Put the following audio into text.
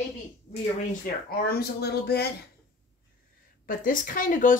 Maybe rearrange their arms a little bit. But this kind of goes